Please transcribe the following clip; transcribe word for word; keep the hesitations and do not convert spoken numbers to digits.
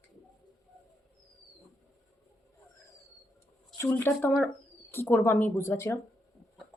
চুলটার তো আমার কী করবো আমি বুঝতে পারছি না।